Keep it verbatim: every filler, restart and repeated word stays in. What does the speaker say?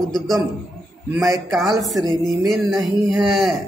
उद्गम मैकाल श्रेणी में नहीं है।